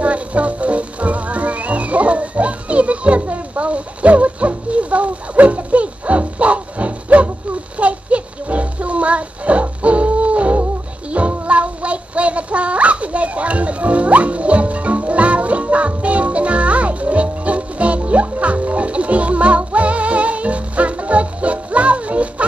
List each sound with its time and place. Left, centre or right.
0.0 s music: right